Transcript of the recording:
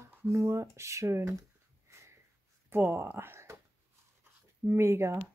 Nur schön. Boah. Mega.